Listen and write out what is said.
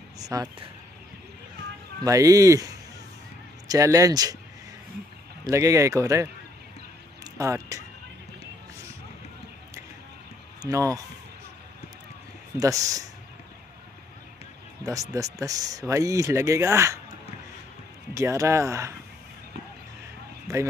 7, भाई चैलेंज लगेगा एक और। 8 9 10 10 10 10, भाई लगेगा। 11, भाई।